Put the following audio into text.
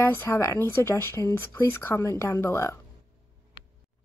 Guys have any suggestions, please comment down below.